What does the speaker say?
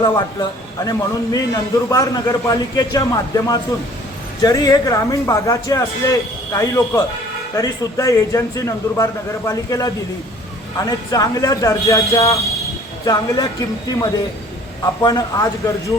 वाटलं आणि म्हणून मी नंदुरबार नगरपालिकेच्या माध्यमातून जरी हे ग्रामीण भागाचे असले काही लोक तरीसुद्धा एजन्सी नंदुरबार नगरपालिकेला दिली आणि चांगल्या दर्जाच्या चांगल्या किमतीमध्ये आपण आज गरजू.